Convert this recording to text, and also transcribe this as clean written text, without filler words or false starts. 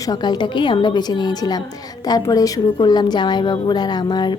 সকালটাকেই আমরা বেছে নিয়েছিলাম। তারপরে শুরু করলাম জামাইবাবুর আর আমার।